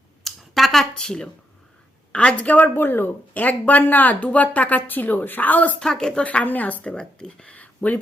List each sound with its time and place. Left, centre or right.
0.3 s a sound: centre
2.1 s speech: left
2.7 s speech: left
5.8 s speech: centre
6.2 s speech: left
6.8 s speech: centre
7.5 s a sound: left